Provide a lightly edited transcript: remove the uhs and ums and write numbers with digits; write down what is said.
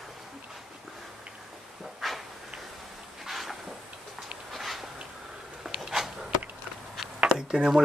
Ahí tenemos.